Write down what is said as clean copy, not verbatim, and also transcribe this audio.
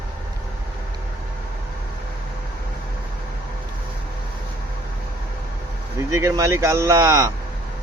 রিজিকের মালিক আল্লাহ।